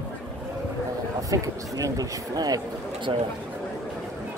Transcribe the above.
I think it was the English flag that.